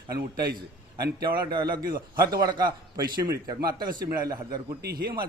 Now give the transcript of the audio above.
आणि उठायचं आणि तेवढा डायलॉग की हात वडका पैसे मिळतात. मग आता कसे मिळाले 1000 कोटी? हे माझं.